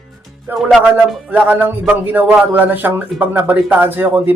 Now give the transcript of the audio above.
Pero wala ka nang ibang ginawa at wala na siyang ibang nabalitaan sa'yo kundi